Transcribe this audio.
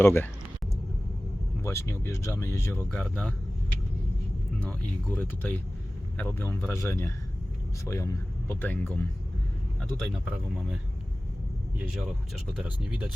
Drogę. Właśnie objeżdżamy jezioro Garda. No i góry tutaj robią wrażenie swoją potęgą. A tutaj na prawo mamy jezioro, chociaż go teraz nie widać.